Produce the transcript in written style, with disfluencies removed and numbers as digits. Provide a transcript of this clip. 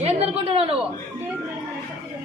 ఏందనుకుంటున్నావు నువ్వు?